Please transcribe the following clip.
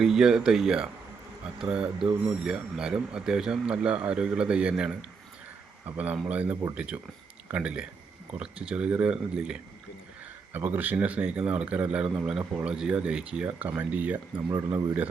ചെറിയ തയ്യാ, അത്ര ഇതൊന്നുമില്ല, എന്നാലും അത്യാവശ്യം നല്ല ആരോഗ്യമുള്ള തൈ തന്നെയാണ്. അപ്പോൾ നമ്മളതിനെ പൊട്ടിച്ചു, കണ്ടില്ലേ, കുറച്ച് ചെറിയ ചെറിയ ഇതില്ലേ. അപ്പോൾ കൃഷിനെ സ്നേഹിക്കുന്ന ആൾക്കാരെല്ലാവരും നമ്മളതിനെ ഫോളോ ചെയ്യുക, ലൈക്ക് ചെയ്യുക, കമൻറ്റ് ചെയ്യുക. നമ്മളിടുന്ന വീഡിയോസ്.